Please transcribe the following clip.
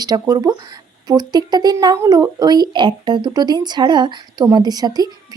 চেষ্টা করব প্রত্যেকটা দিন না হলেও ওই একটা দুটো দিন ছাড়া তোমাদের সাথে।